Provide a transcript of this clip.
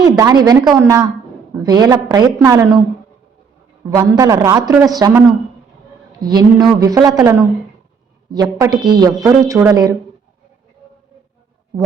దాని వెనుక ఉన్న వేల ప్రయత్నాలను, వందల రాత్రుల శ్రమను, ఎన్నో విఫలతలను ఎప్పటికీ ఎవ్వరూ చూడలేరు.